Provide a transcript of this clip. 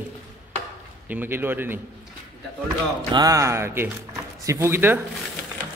5 kilo ada ni. Minta tolong. Ah, okey. Sifu kita.